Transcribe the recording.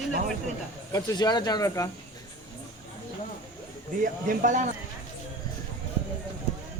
ఖర్చు చాలా. దింపాలా.